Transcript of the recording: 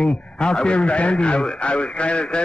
Out there in San Diego. I was trying to